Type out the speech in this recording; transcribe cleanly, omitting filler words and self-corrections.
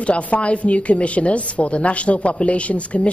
Are five new commissioners for the National Population Commission.